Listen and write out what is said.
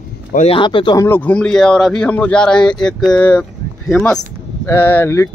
और यहाँ पे तो हम लोग घूम लिए और अभी हम लोग जा रहे हैं एक फेमस।